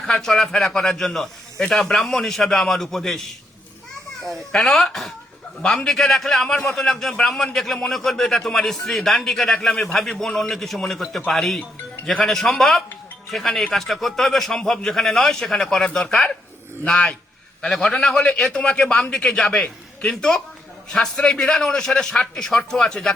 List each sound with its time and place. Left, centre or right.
0.0 s a man's voice: centre
17.6 s a man's voice: centre